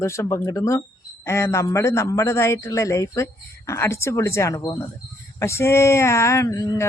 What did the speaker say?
സന്തോഷം പങ്കിടുന്നു. നമ്മൾ നമ്മുടേതായിട്ടുള്ള ലൈഫ് അടിച്ചു പൊളിച്ചാണ് പോകുന്നത്. പക്ഷേ ആ.